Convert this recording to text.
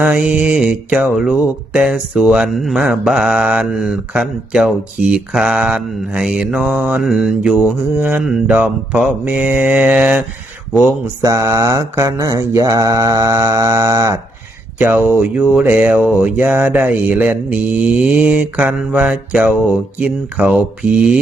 เจ้าลุกแต่สวนมาบ้าน คันเจ้าขี้คร้านให้นอนอยู่เฮือนดอมพ่อแม่ วงศาคณาญาติ เจ้าอยู่แล้วอย่าได้แล่นหนี คันว่าเจ้ากินข้าวผี